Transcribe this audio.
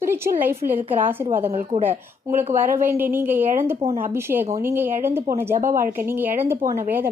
spiritual லைஃப்பில் இருக்கிற ஆசீர்வாதங்கள் கூட உங்களுக்கு வர வேண்டிய, நீங்கள் இழந்து போன அபிஷேகம், நீங்கள் இழந்து போன ஜப வாழ்க்கை, நீங்கள் இழந்து போன வேத